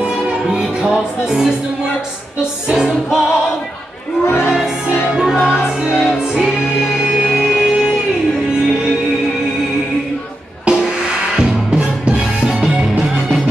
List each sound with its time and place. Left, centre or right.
0.5 s music: centre
2.7 s music: centre
5.1 s music: centre
10.6 s music: centre
12.6 s music: centre